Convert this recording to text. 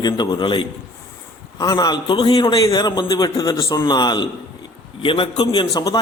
என்கின்ற ஒரு நிலை. ஆனால் தொழுகையினுடைய நேரம் வந்துவிட்டது என்று சொன்னால் எனக்கும் என் சமுதாய